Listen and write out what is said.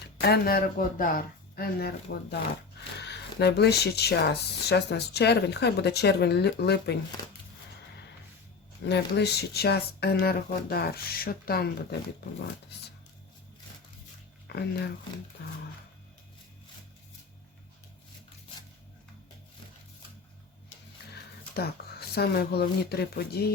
Енергодар. Енергодар. Найближчий час. Зараз у нас червень, хай буде червень, липень. Найближчий час Енергодар. Що там буде відбуватися? Енергодар. Так, саме головні три події.